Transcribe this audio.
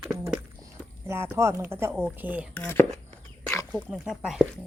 เวลาทอดมันก็จะโอเคนะ คลุกมันเข้าไป